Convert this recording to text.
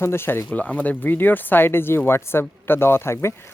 সুন্দর শাড়িগুলো আমাদের ভিডিওর সাইডে যে হোয়াটসঅ্যাপটা দেওয়া থাকবে,